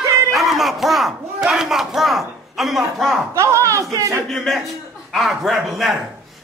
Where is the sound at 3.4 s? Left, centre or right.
Right.